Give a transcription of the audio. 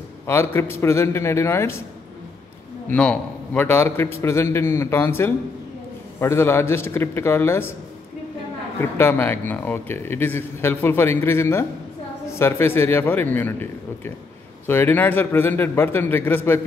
Are crypts present in adenoids? No. But are crypts present in tonsil? Yes. What is the largest crypt called as? Crypta magna. Okay. It is helpful for increase in the surface area for immunity. Okay. So adenoids are present at birth and regress by